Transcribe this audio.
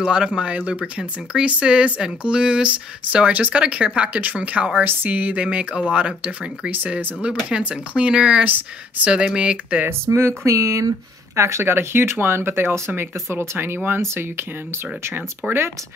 A lot of my lubricants and greases and glues. So I just got a care package from CalRC. They make a lot of different greases and lubricants and cleaners. So they make this Moo Clean. I actually got a huge one, but they also make this little tiny one so you can sort of transport it.